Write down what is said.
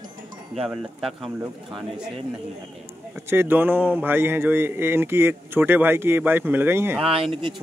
जब तक हम लोग थाने से नहीं हटे। अच्छा, ये दोनों भाई हैं जो ये इनकी एक छोटे भाई की वाइफ मिल गई हैं? हाँ, इनकी।